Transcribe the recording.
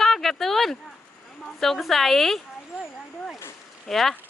ล้องการ์ตูน สงสัย ถ่ายด้วยถ่ายด้วย เดี๋ยว